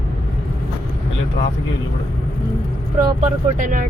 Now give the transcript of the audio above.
വലിയ ട്രാഫിക്കും ഇല്ല ഇവിടെ. പ്രോപ്പർ കുട്ടനാട്.